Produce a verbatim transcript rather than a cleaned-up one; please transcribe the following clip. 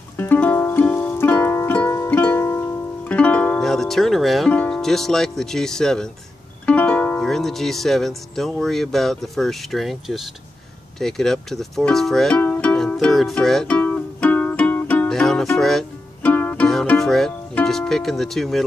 Now the turnaround, just like the G seventh, you're in the G seventh, don't worry about the first string, just take it up to the fourth fret and third fret, down a fret, down a fret. You're just picking the two middle.